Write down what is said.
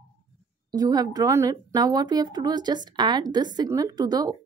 You have drawn it. Now what we have to do is just add this signal to the